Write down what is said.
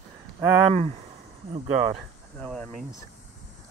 Oh God, I don't know what that means.